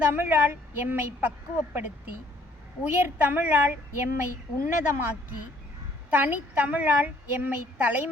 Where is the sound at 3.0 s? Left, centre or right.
Right.